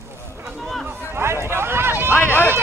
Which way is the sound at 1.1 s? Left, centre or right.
Right.